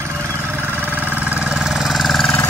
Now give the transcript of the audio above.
(no speech)